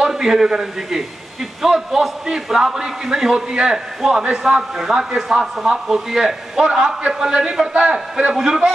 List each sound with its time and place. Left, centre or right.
0.0 s a man's voice: centre